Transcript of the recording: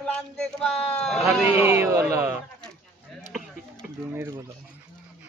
ହରି ବୋଲ। ଡୁମିର ବୋଲ।